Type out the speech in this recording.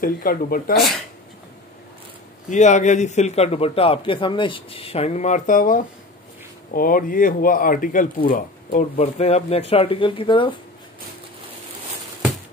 Silk का दुपट्टा, ये आ गया जी सिल्क का दुपट्टा आपके सामने शाइन मारता हुआ। और ये हुआ आर्टिकल पूरा। और बढ़ते हैं अब नेक्स्ट आर्टिकल की तरफ।